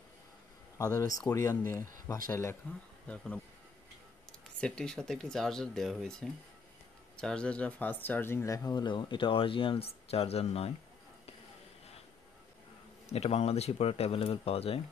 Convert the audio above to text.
Otherwise Korean দিয়ে ভাষায় লেখা, যার কোনো। সেটটির সাথে একটি চার্জার দেওয়া হয়েছে। চার্জারটা ফাস্ট চার্জিং লেখা হলেও এটা অরিজিনাল চার্জার নয়, এটা বাংলাদেশি প্রোডাক্ট অ্যাভেলেবেল পাওয়া যায়।